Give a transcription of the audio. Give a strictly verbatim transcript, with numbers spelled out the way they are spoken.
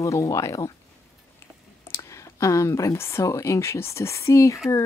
Little while. Um, but I'm so anxious to see her.